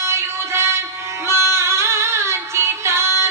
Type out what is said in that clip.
ಆಯುಧ.